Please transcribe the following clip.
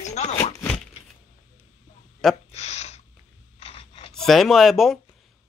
Another one. Yep. Same label.